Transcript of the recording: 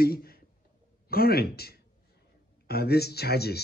Current are these charges.